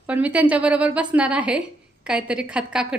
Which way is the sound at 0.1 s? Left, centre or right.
Centre.